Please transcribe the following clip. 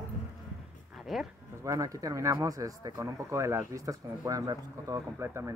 A ver. Pues bueno, aquí terminamos con un poco de las vistas, como pueden ver, pues, todo completamente.